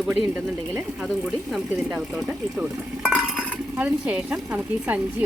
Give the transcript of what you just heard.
പൊടി ഉണ്ടെന്നുണ്ടെങ്കിൽ അതും കൂടി നമുക്കിതിന്റെ അകത്തോട്ട് ഇട്ട് കൊടുക്കാം. അതിനുശേഷം നമുക്ക് ഈ സഞ്ചി